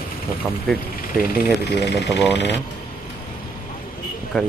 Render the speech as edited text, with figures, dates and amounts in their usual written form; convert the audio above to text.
So complete painting అయితే చూడండి ఎంత బాగున్నాయో. ఇక్కడ.